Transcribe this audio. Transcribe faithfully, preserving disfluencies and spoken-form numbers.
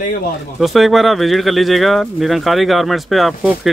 दोस्तों एक बार आप विजिट कर लीजिएगा निरंकारी गारमेंट्स पे, आपको।